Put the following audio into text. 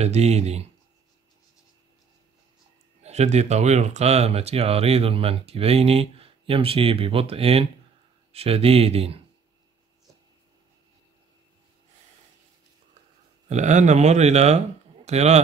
شديد. جدي طويل القامة عريض المنكبين يمشي ببطء شديد. الآن نمر إلى قراءة.